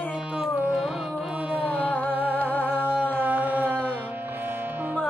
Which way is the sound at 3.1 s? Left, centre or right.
Right.